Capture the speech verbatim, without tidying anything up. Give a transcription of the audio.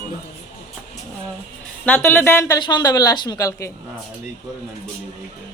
না তাহলে দেন, তাহলে সন্ধ্যাবেলা আসবো কালকে। না, হলেই করেন, আমি বলি।